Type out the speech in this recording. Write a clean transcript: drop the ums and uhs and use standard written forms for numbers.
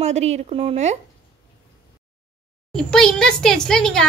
மாதிரி இருக்கணும்னு. இப்போ இந்த ஸ்டேஜில் நீங்கள்